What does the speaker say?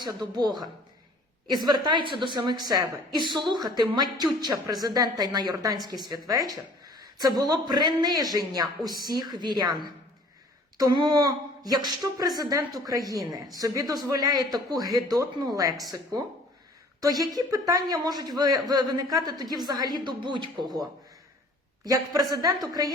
До Бога і звертаються до самих себе. І слухати матюча президента на Йорданський святвечір – це було приниження усіх вірян. Тому, якщо президент України собі дозволяє таку гидотну лексику, то які питання можуть виникати тоді взагалі до будь-кого? Як президент України